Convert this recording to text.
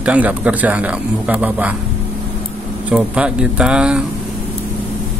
Kita nggak bekerja, nggak membuka apa-apa. Coba kita.